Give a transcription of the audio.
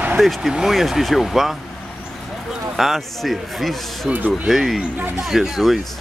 Testemunhas de Jeová a serviço do Rei Jesus.